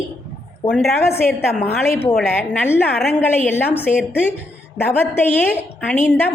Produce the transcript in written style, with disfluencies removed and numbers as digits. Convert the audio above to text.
ஒன்றாக சேர்த்த மாலை போல நல்ல அறங்களை எல்லாம் சேர்த்து தவத்தையே அணிந்த.